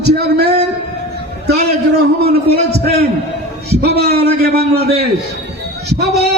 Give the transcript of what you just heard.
Chairman Tarique Rahman বলেছেন, সবার আগে বাংলাদেশ, সবার।